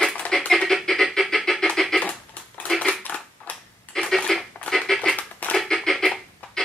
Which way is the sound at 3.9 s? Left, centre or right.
Centre.